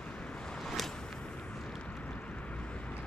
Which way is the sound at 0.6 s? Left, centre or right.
Centre.